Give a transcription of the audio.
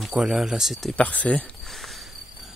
Donc voilà, là c'était parfait.